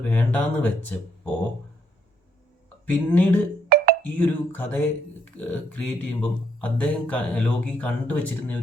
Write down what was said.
വേണ്ടാന്ന് വെച്ചപ്പോൾ പിന്നീട് ഈ ഒരു കഥയെ ക്രിയേറ്റ് ചെയ്യുമ്പം അദ്ദേഹം ലോകി കണ്ടുവച്ചിരുന്ന.